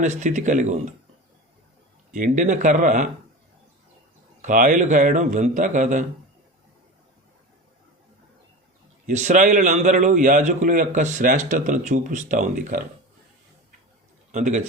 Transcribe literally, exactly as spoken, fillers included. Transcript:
స్థితి కలిగి ఉంది. ఎండిన కర్ర కాయలు కాయడం వింత కాదా? ఇస్రాయేలులందరిలో యాజకుల యొక్క శ్రేష్టతను చూపిస్తూ ఉంది కర్ర. అందుకే.